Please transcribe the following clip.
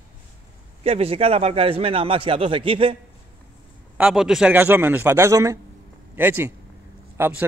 Και φυσικά τα παρκαρισμένα αμάξια δόθε κήθε από τους εργαζόμενους, φαντάζομαι. Έτσι. Από τους